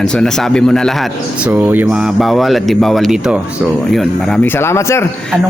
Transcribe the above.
So nasabi mo na lahat. So yung mga bawal at di bawal dito. So yun, maraming salamat, sir. Anong